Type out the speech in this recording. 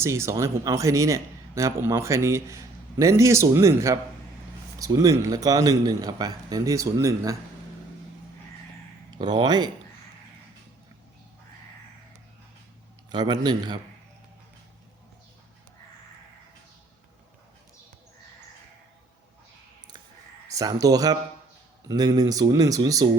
4 2เนี่ยผมเอาแค่นี้เนี่ยนะครับผมเอาแค่นี้ เน้นที่ 01 ครับ 01 แล้วก็ 11เอาไปเน้นที่ 01 นะ100 100มัด1ครับ 3 ตัวครับ 110 100